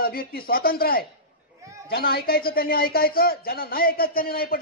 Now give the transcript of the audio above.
अभिव्यक्ती स्वातंत्र्य आहे. ज्यांना ऐकायचं त्यांनी ऐकायचं, ज्यांना नाही ऐकायचं त्यांनी नाही.